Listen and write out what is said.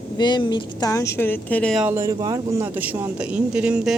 Ve Milk'ten şöyle tereyağları var. Bunlar da şu anda indirimde.